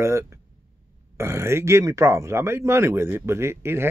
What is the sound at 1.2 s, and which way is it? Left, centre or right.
Speech, right.